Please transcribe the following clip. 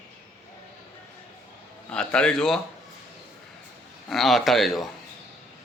અત્યારે જુઓ અને અત્યારે જુઓ.